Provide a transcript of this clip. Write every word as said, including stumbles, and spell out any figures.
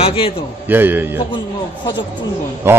가계도 예, 예, 예. 혹은 뭐 호적 등본. 아.